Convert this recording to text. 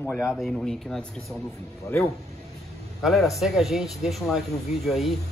Uma olhada aí no link na descrição do vídeo, valeu? Galera, segue a gente, deixa um like no vídeo aí.